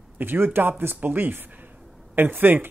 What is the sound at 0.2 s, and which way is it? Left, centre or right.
A man's voice, right.